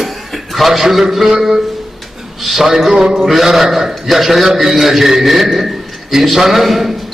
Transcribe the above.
karşılıklı saygı duyarak yaşayabileceğini, insanın